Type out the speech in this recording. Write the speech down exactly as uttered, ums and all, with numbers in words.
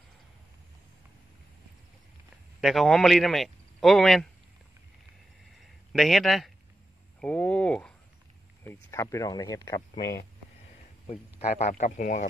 ได้ข้าวหอมมะลินะแม่โอ้ยแมน ได้เฮ็ดนะ โอ้ ครับพี่น้องได้เฮ็ดครับแม่ ถ่ายภาพกับหัวครับ